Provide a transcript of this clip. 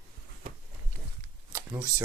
Ну все.